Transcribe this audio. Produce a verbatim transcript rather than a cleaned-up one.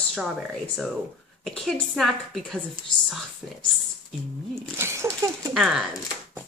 Strawberry. So a kid's snack because of softness. Um,